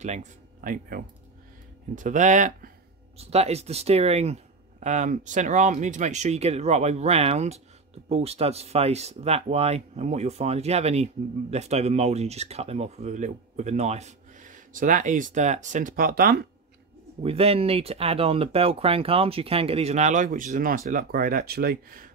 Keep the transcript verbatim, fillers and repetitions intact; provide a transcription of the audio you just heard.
Length, eight mil, into there. So that is the steering um, centre arm. You need to make sure you get it the right way round. The ball studs face that way, and what you'll find, if you have any leftover moulding, you just cut them off with a little with a knife. So that is that centre part done. We then need to add on the bell crank arms. You can get these in alloy, which is a nice little upgrade actually.